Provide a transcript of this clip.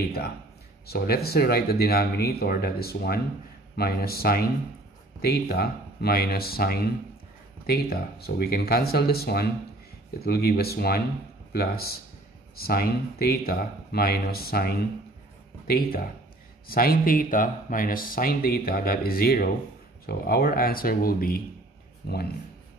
Theta. So let us rewrite the denominator, that is 1 minus sine theta minus sine theta. So we can cancel this one. It will give us 1 plus sine theta minus sine theta. Sine theta minus sine theta, that is 0. So our answer will be 1.